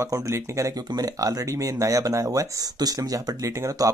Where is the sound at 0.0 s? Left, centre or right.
Right.